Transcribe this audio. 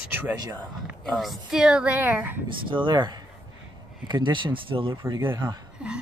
Treasure. It was still there. It's still there. The conditions still look pretty good, huh?